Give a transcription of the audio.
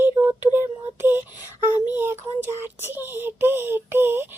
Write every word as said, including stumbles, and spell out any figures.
রোদ্দুরের মধ্যে আমি এখন যাচ্ছি হেঁটে হেঁটে।